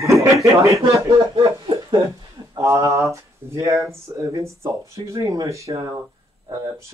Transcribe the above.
Tak? A więc co? Przyjrzyjmy się.